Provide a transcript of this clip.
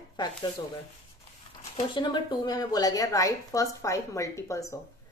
Factors हो गए। Question number 2 में हमें बोला गया write first 5 multiples of.